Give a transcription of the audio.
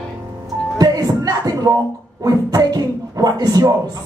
There is nothing wrong with taking what is yours.